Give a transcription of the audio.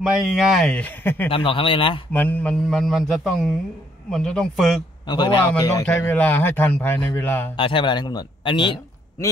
ไม่ง่าย ทำสองครั้งเลยนะ มันจะต้องฝึก ต้องฝึกนะ เพราะว่ามันต้อง โอเค ใช้เวลาให้ทันภายในเวลา ใช่เวลาที่กำหนด อันนี้